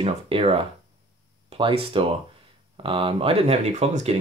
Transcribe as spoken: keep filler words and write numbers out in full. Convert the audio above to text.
Of Error Play Store. Um, I didn't have any problems getting